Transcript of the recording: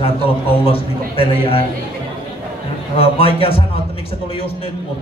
Tolppa ulos niin peliä. Vaikea sanoa, että miksi se tuli just nyt, mutta.